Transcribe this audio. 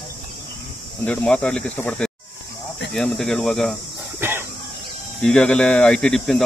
ಒಂದೆರಡು ಮಾತಾಡಲಿಕ್ಕೆ ಇಷ್ಟಪಡ್ತೇನೆ. ಏನಂತ ಹೇಳುವಾಗ, ಈಗಾಗಲೇ ITDPಯಿಂದ.